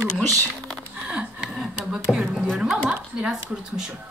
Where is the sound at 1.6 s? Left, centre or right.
Centre.